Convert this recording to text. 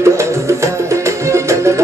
(no speech)